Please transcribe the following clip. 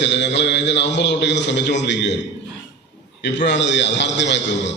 ഞങ്ങൾ കഴിഞ്ഞ നവംബർ തൊട്ടിങ്ങനെ ശ്രമിച്ചുകൊണ്ടിരിക്കുകയായിരുന്നു. ഇപ്പോഴാണ് ഇത് യാഥാർത്ഥ്യമായി തീർന്നത്.